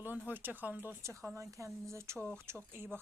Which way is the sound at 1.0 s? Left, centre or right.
Right.